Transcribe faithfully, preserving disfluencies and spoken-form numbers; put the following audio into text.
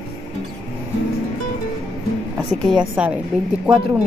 Así que ya saben, veinticuatro unidades.